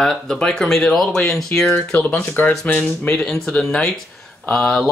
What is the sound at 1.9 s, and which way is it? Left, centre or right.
Speech, left.